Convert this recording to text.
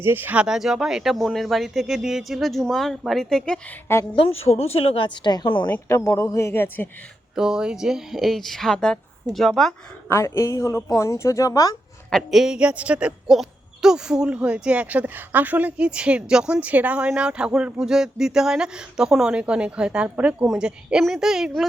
যে সাদা জবা, এটা বোনের বাড়ি থেকে দিয়েছিল, ঝুমার বাড়ি থেকে। একদম সরু ছিল গাছটা, এখন অনেকটা বড় হয়ে গেছে। তো এই যে এই সাদা জবা, আর এই হলো পঞ্চজবা। আর এই গাছটাতে কত ফুল হয়েছে একসাথে। আসলে কি যখন ছেঁড়া হয় না, ঠাকুরের পুজো দিতে হয় না, তখন অনেক অনেক হয়, তারপরে কমে যায়। এমনিতেও এইগুলো।